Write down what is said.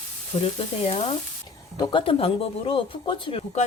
불을 끄세요. 똑같은 방법으로 풋고추를 볶아.